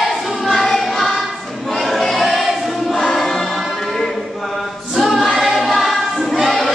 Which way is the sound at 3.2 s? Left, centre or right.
Centre.